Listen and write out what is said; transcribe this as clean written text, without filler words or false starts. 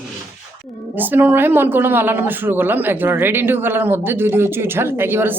বিসমিল্লাহির রহিম, মন করলাম আল্লাহ নামে শুরু করলাম। একজোড়া red Indigo colour মধ্যে দুই দুই চুইঠাল, একেবারে।